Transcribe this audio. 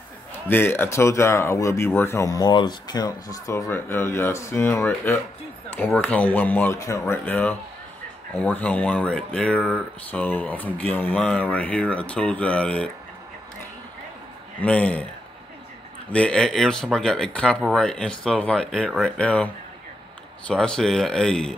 That I told y'all I will be working on models accounts and stuff right there. Y'all see them right there. I'm working on one model account right there. I'm working on one right there. So I'm gonna get online right here. I told y'all that, man, that every time I got that copyright and stuff like that right there. So I said, hey,